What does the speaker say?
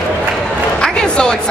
I get so excited.